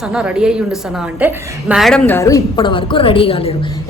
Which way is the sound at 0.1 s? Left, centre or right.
Centre.